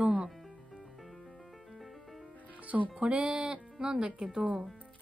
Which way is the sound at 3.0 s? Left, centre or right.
Right.